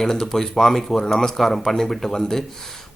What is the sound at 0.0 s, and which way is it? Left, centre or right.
Speech, centre.